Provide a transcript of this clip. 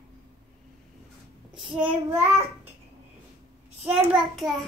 شبكة.